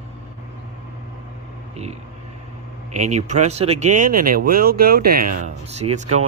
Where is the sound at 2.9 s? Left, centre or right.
Right.